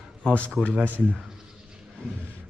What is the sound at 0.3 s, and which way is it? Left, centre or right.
Speech, left.